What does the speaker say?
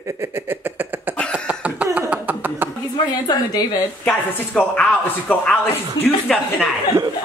He's more handsome than David. Guys, let's just go out. Let's just go out. Let's just do stuff tonight.